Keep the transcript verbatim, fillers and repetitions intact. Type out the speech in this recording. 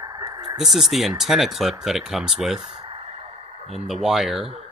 This is the antenna clip that it comes with, and the wire.